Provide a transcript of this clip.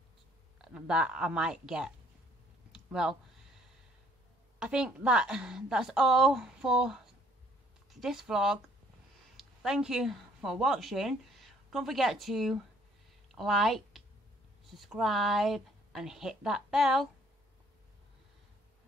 that I might get. Well, I think that that's all for this vlog. Thank you for watching. Don't forget to like, subscribe and hit that bell.